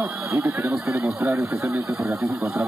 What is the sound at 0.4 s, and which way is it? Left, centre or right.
Speech, right.